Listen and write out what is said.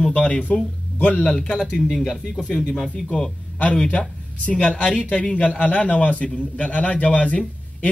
Mudaari fow, gollal kala tindingal, fii ko fewndi ma, fii ko aroyta, si ngal ari tawi ngal alaa nawaasib, ngal alaa jawazim.